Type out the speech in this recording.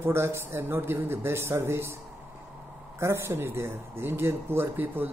Products and not giving the best service. Corruption is there. The Indian poor people,